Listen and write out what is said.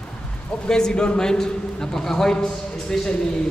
Hope guys you don't mind. Napaka white especially.